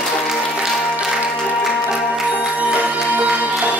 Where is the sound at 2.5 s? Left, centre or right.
Right.